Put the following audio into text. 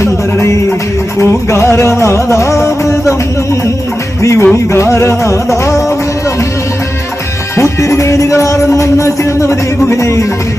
തരണേ. ഓങ്കാരനാദാമൃതം നീ ഓങ്കാരനാദാമൃതം. പൂത്തിരുമേനികളാറും നന്നായി ചേർന്നവനേകുവിനെ.